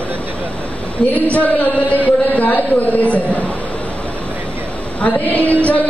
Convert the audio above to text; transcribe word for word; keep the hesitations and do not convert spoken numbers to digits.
నిరుద్యోగులందరినీ కూడా గాలికి వదిలేశారు. అదే నిరుద్యోగులు.